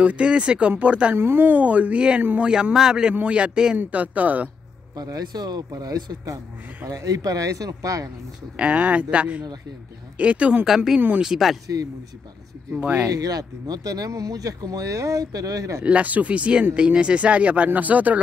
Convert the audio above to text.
Ustedes se comportan muy bien, muy amables, muy atentos, todo. Para eso estamos, ¿no? Y para eso nos pagan a nosotros. Ah, está. Bien a la gente, ¿eh? Esto es un camping municipal. Sí, municipal. Así que bueno. Es gratis. No tenemos muchas comodidades, pero es gratis. La suficiente y necesaria para nosotros.